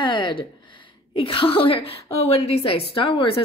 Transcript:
He called her, oh, what did he say? Star Wars has